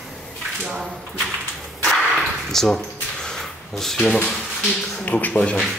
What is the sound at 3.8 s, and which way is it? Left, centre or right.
Speech, centre.